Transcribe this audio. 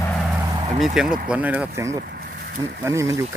มีเสียงรบกวนหน่อยนะครับ เสียงรถ มันอันนี้มันอยู่